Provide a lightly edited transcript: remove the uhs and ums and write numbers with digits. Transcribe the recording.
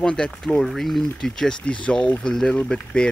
Want that chlorine to just dissolve a little bit better.